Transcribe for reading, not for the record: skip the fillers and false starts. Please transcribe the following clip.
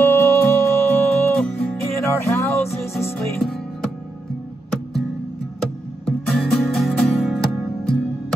In our houses asleep.